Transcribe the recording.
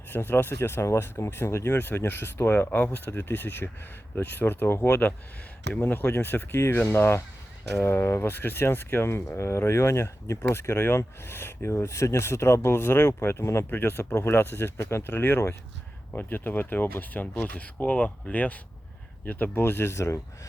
Всем здравствуйте, с вами Власенко Максим Владимирович. Сегодня 6 августа 2024 года. И мы находимся в Киеве на Воскресенском районе, Днепровский район. И вот сегодня с утра был взрыв, поэтому нам придется прогуляться здесь, проконтролировать. Вот где-то в этой области он был, здесь школа, лес, где-то был здесь взрыв.